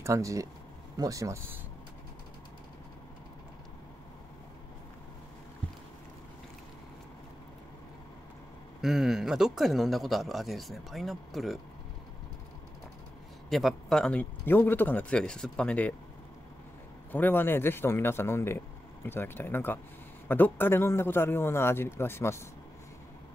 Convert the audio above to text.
感じもします。うん、まあ、どっかで飲んだことある味ですね。パイナップル。やっぱ、ヨーグルト感が強いです。酸っぱめで。これはね、ぜひとも皆さん飲んでいただきたい。なんか、まあ、どっかで飲んだことあるような味がします。